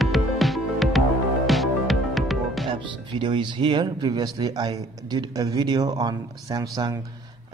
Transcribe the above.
Apps video is here. Previously I did a video on Samsung.